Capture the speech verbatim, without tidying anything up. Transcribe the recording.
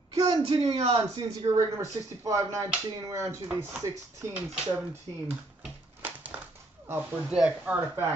Continuing on, C N C Break number sixty-five nineteen. We're on to the sixteen seventeen Upper Deck Artifact.